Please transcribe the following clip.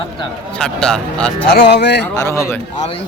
7টা। আচ্ছা, আরো হবে। আরো হবে। আর।